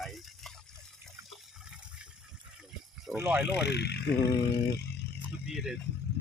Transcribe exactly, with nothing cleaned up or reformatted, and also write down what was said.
ร้อยโลดิ อืม สุดดีเลย